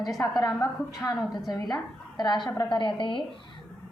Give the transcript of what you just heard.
म्हणजे साखर आंबा खूप छान होतो चवीला. तर अशा प्रकारे आता हे.